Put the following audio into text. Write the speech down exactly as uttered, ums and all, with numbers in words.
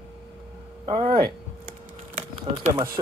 All right, so it's got my